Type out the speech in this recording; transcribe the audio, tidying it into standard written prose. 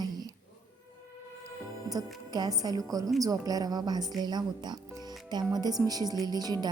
नाही आहे. जर गॅस चालू करून जो आपला रवा भाजलेला होता त्यामध्येच मी शिजलेली जी डाळ.